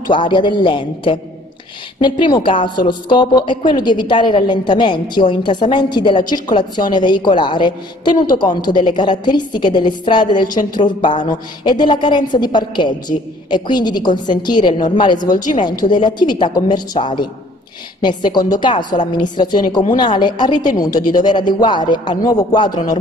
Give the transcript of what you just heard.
Portuaria dell'ente. Nel primo caso lo scopo è quello di evitare rallentamenti o intasamenti della circolazione veicolare, tenuto conto delle caratteristiche delle strade del centro urbano e della carenza di parcheggi, e quindi di consentire il normale svolgimento delle attività commerciali. Nel secondo caso l'amministrazione comunale ha ritenuto di dover adeguare al nuovo quadro normativo.